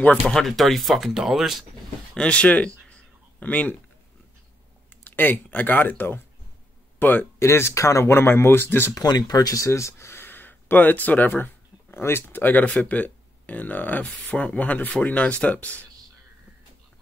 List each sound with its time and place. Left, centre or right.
0.3 s speech: centre
2.1 s a sound: centre
5.0 s speech: left
7.3 s speech: left
8.1 s speech: left
8.9 s speech: left
9.7 s a sound: left
12.0 s speech: left